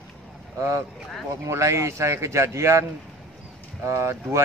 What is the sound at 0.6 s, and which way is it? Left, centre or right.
A man's voice, right.